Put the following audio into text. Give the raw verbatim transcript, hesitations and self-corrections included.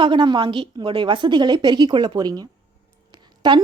வாகனம் வாங்கி உங்களுடைய வசதிகளை பெருக்கிக் கொள்ள போறீங்க.